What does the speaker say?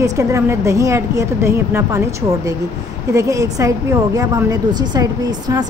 इसके अंदर हमने दही ऐड किया तो दही अपना पानी छोड़ देगी। ये देखिए एक साइड भी हो गया। अब हमने दूसरी साइड भी इस तरह से।